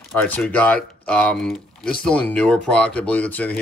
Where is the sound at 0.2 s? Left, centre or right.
Centre.